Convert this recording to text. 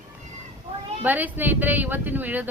ಬರ್ರಿ ಸ್ನೇಹಿತರೆ, ಇವತ್ತಿನ ವಿಡಿಯೋದ.